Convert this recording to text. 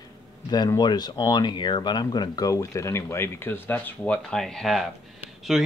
than what is on here, but I'm going to go with it anyway because that's what I have. So